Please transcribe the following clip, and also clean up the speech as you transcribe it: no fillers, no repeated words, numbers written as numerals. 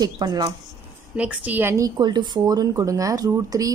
Check பண்ணலாம். Next n equal to 4ன்னு கொடுங்க. Root 3.